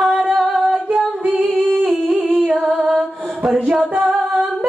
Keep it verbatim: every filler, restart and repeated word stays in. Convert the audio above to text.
Ara i envia, per jo també.